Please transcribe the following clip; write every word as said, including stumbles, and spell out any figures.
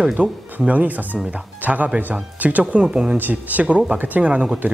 도 분명히 있었습니다. 자가배전, 직접 콩을 볶는 집 식으로 마케팅을 하는 곳들이.